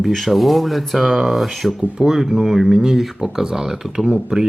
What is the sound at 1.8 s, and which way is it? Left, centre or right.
Speech, centre.